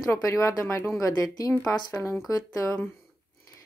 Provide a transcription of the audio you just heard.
Într-o perioadă mai lungă de timp, astfel încât